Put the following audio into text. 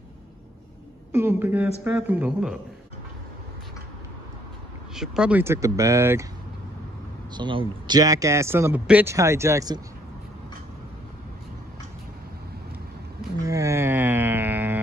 Little big ass bathroom though, hold up. Should probably take the bag. So no jackass son of a bitch hijacks it. Yeah.